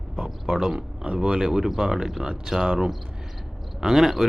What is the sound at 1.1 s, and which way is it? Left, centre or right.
Speech, right.